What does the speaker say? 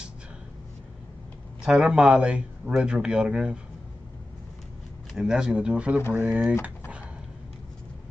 Tyler Mahle, red rookie autograph. And that's going to do it for the break.